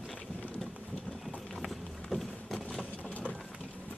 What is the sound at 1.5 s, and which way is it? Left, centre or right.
Run, centre.